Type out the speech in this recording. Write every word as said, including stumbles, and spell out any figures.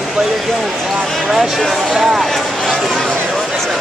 Play your game. Add pressure and attack.